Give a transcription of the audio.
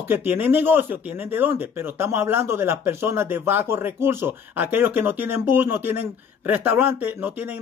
Que tienen negocio, tienen de dónde, pero estamos hablando de las personas de bajos recursos, aquellos que no tienen bus, no tienen restaurante, no tienen.